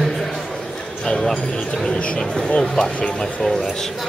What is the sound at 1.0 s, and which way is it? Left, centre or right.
Speech, left.